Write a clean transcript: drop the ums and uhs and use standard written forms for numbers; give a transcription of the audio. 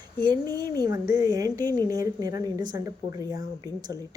என்னையே நீ வந்து என்கிட்டயே நீ நேருக்கு நேராக நின்று சண்டை போடுறியா அப்படின்னு சொல்லிட்டு.